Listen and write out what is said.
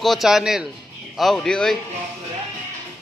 Ko channel. Oh, di oy.